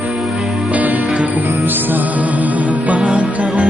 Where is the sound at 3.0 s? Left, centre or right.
Right.